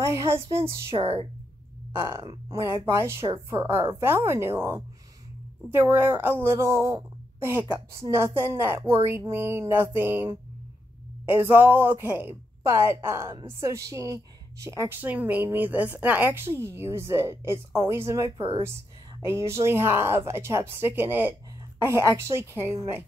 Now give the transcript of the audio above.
My husband's shirt, when I buy a shirt for our vow renewal, there were a little hiccups. Nothing that worried me, nothing. It was all okay. But, so she actually made me this, and I actually use it. It's always in my purse. I usually have a chapstick in it. I actually carry my